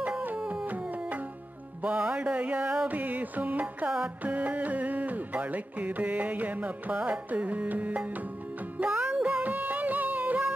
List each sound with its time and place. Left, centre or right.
1.8 s music: right
2.9 s music: right